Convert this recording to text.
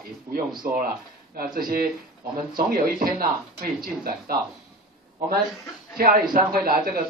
也不用说了。那这些我们总有一天呐，会进展到，我们去阿里山会来这个。